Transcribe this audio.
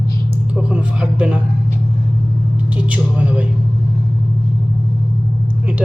কখনো ফাটবে না, কিচ্ছু হবে না ভাই। এটা।